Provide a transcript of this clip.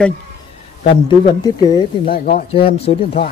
Kênh. Cần tư vấn thiết kế thì lại gọi cho em số điện thoại.